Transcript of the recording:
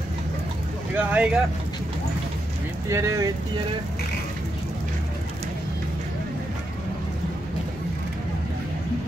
Kak, air kak. Green tea ada, red tea ada.